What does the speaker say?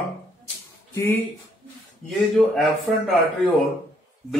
कि ये जो एफरेंट आर्टेरियोल।